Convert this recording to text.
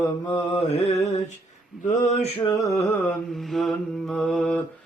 mü hiç düşündün mü?